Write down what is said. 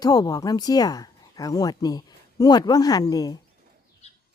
โทรบอกน้ำเชี่ยค่ะงวดนี้งวดว่างหันนี่